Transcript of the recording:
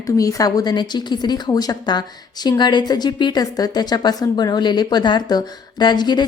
तुम्ही साबुदाण्याची खिचडी खाऊ शकता. शिंगाड्याचं जे पीठ असतं त्याच्यापासून बनवलेले पदार्थ, राजगिरे.